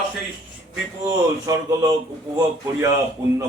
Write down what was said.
সেই বিপুল স্বর্গলোক উপভোগ করিয়া পুণ্য।